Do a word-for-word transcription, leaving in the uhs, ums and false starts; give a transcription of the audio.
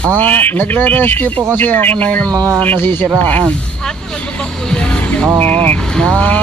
Ah, nagre-rescue po kasi ako na ng mga nasisiraan. Ah, talaga ba, kuya? Oo, na.